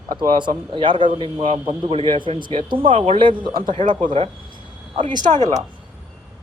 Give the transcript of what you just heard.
ಅಥವಾ ಯಾರಿಗಾದ್ರೂ ನಿಮ್ಮ ಬಂಧುಗಳಿಗೆ, ಫ್ರೆಂಡ್ಸ್ಗೆ ತುಂಬ ಒಳ್ಳೆಯದು ಅಂತ ಹೇಳಕ್ಕೆ ಹೋದರೆ ಅವ್ರಿಗೆ ಇಷ್ಟ ಆಗಲ್ಲ.